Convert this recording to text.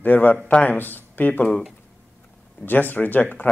There were times people just reject Christ.